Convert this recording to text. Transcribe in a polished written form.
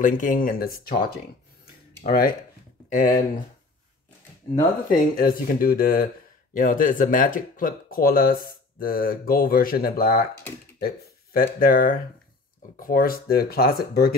Blinking and it's charging. All right. And another thing is you can do the, you know, there's a MagicClip cordless, the gold version in black. It fit there. Of course, the classic burgundy.